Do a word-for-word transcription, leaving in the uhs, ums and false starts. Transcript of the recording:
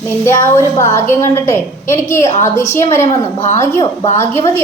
നിന്റെ ആ ഒരു ഭാഗ്യം കണ്ടിട്ടേ എനിക്ക് അതിശയം വരെ വന്നു. ഭാഗ്യോ ഭാഗ്യവതിയോ?